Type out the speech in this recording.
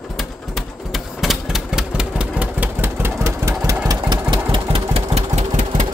(no speech)